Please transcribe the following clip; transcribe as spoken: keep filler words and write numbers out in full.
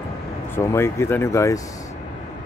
So makikita nyo guys,